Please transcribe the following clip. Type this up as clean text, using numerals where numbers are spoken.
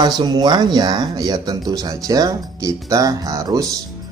Semuanya ya tentu saja kita harus